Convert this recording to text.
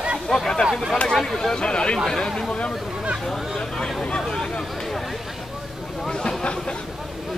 No, que hasta el fin de semana que viene que puede ser el mismo diámetro que nosotros.